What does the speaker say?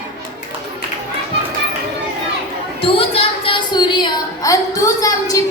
तूच आमचा सूर्य आणि तूच आमची.